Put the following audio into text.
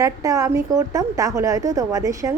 আমি করতাম তাহলে হয়তো তোমাদের সঙ্গে।